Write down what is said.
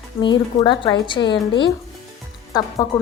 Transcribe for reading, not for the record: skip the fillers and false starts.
మీరు కూడా ట్రై చేయండి తప్పకుండా.